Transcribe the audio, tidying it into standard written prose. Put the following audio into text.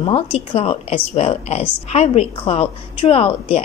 multi-cloud as well as hybrid cloud throughout their